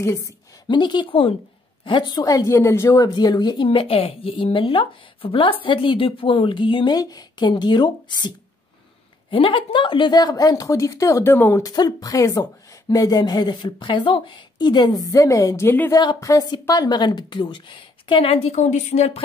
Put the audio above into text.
تجلسي. ملي كيكون هاد السؤال ديالنا الجواب ديالو يا اما آه يا اما لا، في بلاصة هاد les deux points وال guillemets كنديرو si. هنا عندنا le verbe introducteur demande في ال présent. مادام هذا في ال présent، إذا الزمان ديال le verbe principal ما غنبدلوش. كان عندي conditionnel.